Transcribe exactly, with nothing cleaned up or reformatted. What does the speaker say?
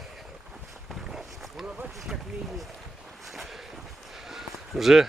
Воно, бачиш, як нині. Вже.